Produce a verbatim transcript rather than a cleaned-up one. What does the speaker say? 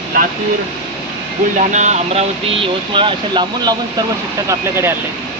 लातूर, बुलढाणा, अमरावती, यवतमाळ असे लांबून लांबून सर्व शिक्षक आपल्याकडे आले.